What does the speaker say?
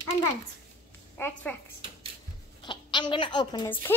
Unbuns. Rex Rex. Okay, I'm gonna open his case.